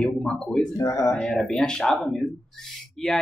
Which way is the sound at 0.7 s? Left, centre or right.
Left.